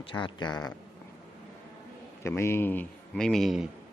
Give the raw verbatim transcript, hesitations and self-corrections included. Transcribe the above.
ชาติจะจะไม่ไม่มี